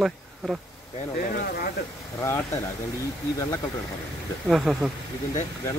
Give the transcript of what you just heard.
റാട്ടല. ഈ വെള്ള കളർ കിടപ്പുണ്ട്. ഇതിന്റെ വെള്ള.